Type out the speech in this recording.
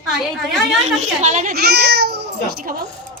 আয়, আয়, আয়, আয়, মিষ্টি খাওয়ালা না দুজনকে? মিষ্টি খাবো।